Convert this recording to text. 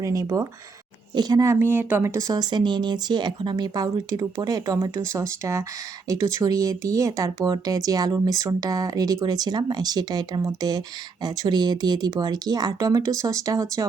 নেব। এখানে আমি টমেটো সসে নিয়ে নিয়েছি। এখন আমি পাউরুটির উপরে টমেটো সসটা একটু ছড়িয়ে দিয়ে তারপর যে আলুর মিশ্রণটা রেডি করেছিলাম সেটা এটার মধ্যে ছড়িয়ে দিয়ে দিব আর কি। আর টমেটো সসটা হচ্ছে।